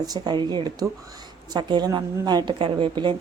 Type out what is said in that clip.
കഴുകിയെടുത്തു. ചക്കയിൽ നന്നായിട്ട് കറിവേപ്പിലയും.